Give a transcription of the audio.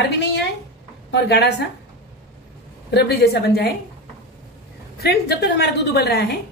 भी नहीं आए और गाढ़ा सा रबड़ी जैसा बन जाए। फ्रेंड्स, जब तक हमारा दूध उबल रहा है।